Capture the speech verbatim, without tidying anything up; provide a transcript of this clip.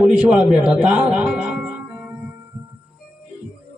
Police વાળા બેઠા હતા.